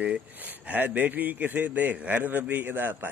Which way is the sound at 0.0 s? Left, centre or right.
Right.